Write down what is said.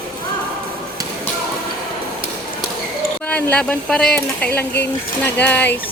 Laban, laban pa rin. Nakailang games na, guys.